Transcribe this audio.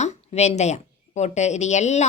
வெந்தயம் போட்டு இது எல்லாம்.